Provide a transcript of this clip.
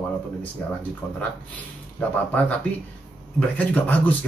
Walaupun Denis nggak lanjut kontrak, nggak apa-apa, tapi mereka juga bagus.